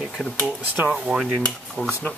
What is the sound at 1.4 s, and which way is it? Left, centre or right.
Speech, left.